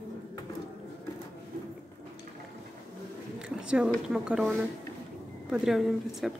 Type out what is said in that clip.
Как делают макароны по древним рецептам.